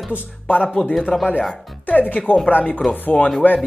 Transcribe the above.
Para poder trabalhar. Teve que comprar microfone, webcam,